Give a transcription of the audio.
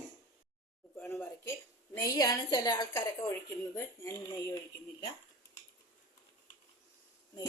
വേണം വരയ്ക്ക്. നെയ്യാണ് ചില ആൾക്കാരൊക്കെ ഒഴിക്കുന്നത്, ഞാൻ നെയ്യ് ഒഴിക്കുന്നില്ല. നെയ്യ്.